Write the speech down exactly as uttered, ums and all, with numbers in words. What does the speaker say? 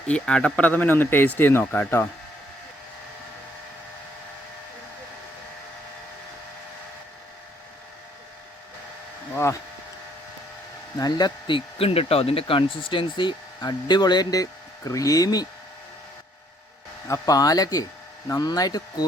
ഈ അടപ്രഥമൻ ഒന്ന് ടേസ്റ്റ് ചെയ്ത് നോക്കാം കേട്ടോ. വാ, നല്ല തിക്കുണ്ട് കേട്ടോ. അതിന്റെ കൺസിസ്റ്റൻസി അടിപൊളിയായിട്ട്, ക്രീമി. ആ പാലൊക്കെ നന്നായിട്ട്.